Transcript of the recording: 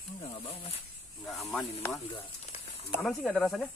Enggak bau, Mas. Enggak aman ini mah. Enggak. Aman sih, nggak ada rasanya.